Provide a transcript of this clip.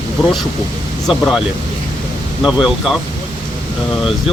В розшуку забрали на ВЛК.